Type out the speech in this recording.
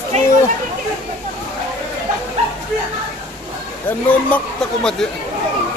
Chu en nuom mak tak um a tih.